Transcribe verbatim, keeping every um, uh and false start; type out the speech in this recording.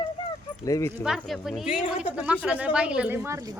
लय भीती माकडाला. बारक्यापणी बघितलं तर माकडानं बाईला लय मारली.